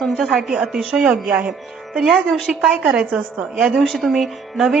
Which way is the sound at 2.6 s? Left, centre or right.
Centre.